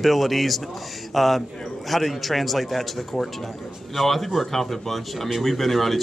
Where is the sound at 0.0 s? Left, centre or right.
Centre.